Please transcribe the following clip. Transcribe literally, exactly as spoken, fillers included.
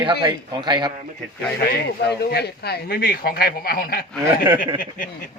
ครับใครของใครครับ เห็ดใคร ไม่รู้ไม่รู้ว่าเห็ดใคร ไม่มีของใครผมเอานะ